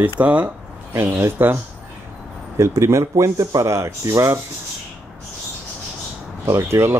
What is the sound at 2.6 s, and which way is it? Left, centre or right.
Speech, right.